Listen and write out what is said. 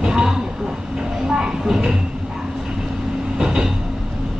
다음 역은 시마 이구역입니다.